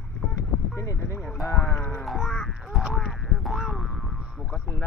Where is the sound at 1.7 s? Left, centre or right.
Left.